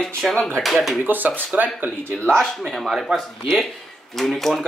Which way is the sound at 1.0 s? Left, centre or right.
Right.